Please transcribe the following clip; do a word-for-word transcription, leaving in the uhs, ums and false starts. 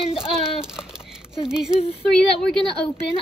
And uh, so these are the three that we're gonna open.